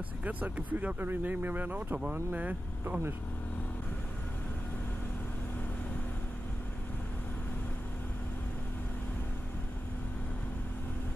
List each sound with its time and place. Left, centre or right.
0.2 s speech: right